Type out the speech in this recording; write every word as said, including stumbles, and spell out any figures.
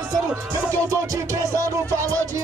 Pensando, mesmo que eu tô te pensando, falou de.